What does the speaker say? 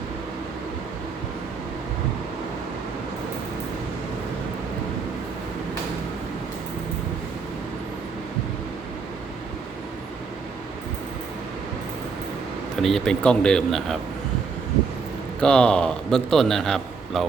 ตัวนี้จะเป็นกล้องเดิมนะครับ ก็เบื้องต้นนะครับเรา